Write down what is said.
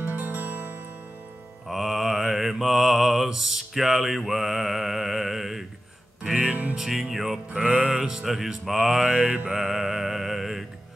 I'm a scallywag, pinching your purse, that is my bag.